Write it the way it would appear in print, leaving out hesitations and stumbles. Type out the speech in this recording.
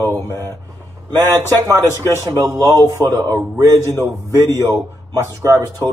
Man, check my description below for the original video. My subscribers told